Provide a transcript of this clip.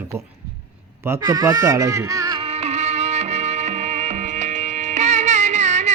இருக்கும். பார்க்க பார்க்க அழகு.